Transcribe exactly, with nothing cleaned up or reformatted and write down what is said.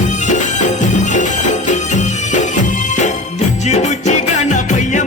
Bujji Bujji Ganapayya.